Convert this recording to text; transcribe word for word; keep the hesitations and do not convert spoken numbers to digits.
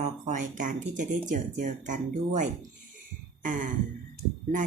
อคอยการที่จะได้เจอเจอกันด้วย อ่า น่า